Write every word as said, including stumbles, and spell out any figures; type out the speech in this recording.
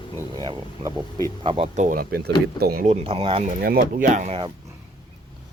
นี่ครับผมระบบปิดพับออโต้นะเป็นสวิตช์ตรงรุ่นทำงานเหมือนกันหมดทุกอย่างนะครับ